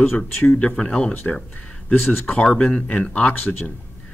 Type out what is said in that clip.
Those are two different elements there. This is carbon and oxygen.